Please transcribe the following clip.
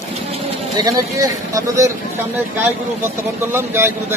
এখানে কি আপনাদের সামনে গাই গরু উপস্থাপন করলাম। গাই গরু।